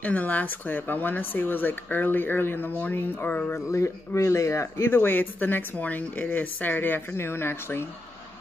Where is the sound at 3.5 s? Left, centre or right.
Left.